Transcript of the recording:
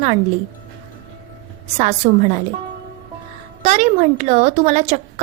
आणली. सासू म्हणाले, तरी म्हटलं तू मला चक्क.